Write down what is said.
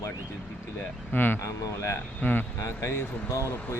Bottle తిట్టిలే, అన్నంలే. కనీసం దోమలు పోయి.